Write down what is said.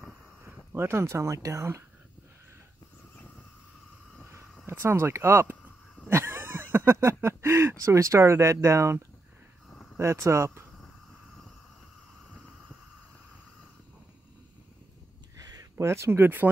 Well, that doesn't sound like down. That sounds like up. So we started at down. That's up. Boy, that's some good flame.